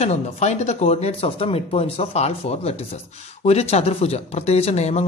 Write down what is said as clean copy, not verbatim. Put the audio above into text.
1, find the coordinates of the mid points of all four vertices. ഒരു ചതുർഭുജം, പ്രത്യേകിച്ച് നിയമങ്ങൾ.